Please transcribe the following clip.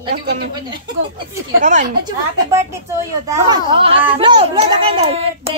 Come on. Happy birthday to you daw. Blow, blow the candle.